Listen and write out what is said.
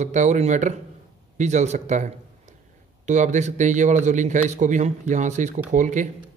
सकता है और इन्वर्टर भी जल सकता है। तो आप देख सकते हैं ये वाला जो लिंक है इसको भी हम यहाँ से इसको खोल के।